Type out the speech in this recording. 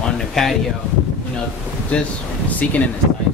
On the patio, you know, just seeking in the sights.